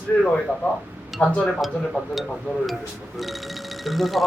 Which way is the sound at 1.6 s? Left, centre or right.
Centre.